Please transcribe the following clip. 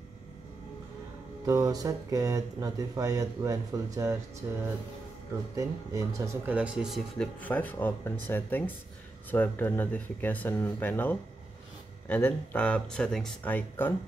To set get notified when full charge routine in Samsung Galaxy Z Flip 5, open settings, swipe the notification panel, and then tap settings icon.